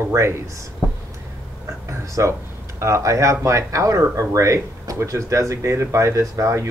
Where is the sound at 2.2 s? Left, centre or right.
Right.